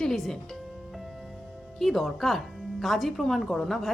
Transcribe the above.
Intelligent. কি দরকার, কাজে প্রমাণ করো না ভাই।